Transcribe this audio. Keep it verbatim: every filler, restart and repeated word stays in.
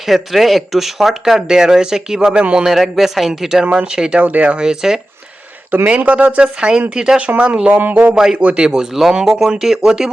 ক্ষেত্রে একটু শর্টকাট দেয়া রয়েছে, কিভাবে মনে রাখবে সাইন থিটার মান সেইটাও দেয়া হয়েছে। তো মেইন কথা হচ্ছে সাইন থিটা সমান লম্ব বাই অতিভুজ। লম্ব কোনটি? অতিভুজ।